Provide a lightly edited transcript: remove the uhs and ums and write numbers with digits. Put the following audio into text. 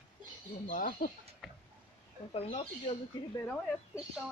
Pro mar. Eu falei, nosso Deus, que ribeirão é esse que vocês estão?